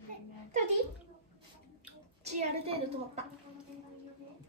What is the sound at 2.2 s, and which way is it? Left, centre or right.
Speech, centre.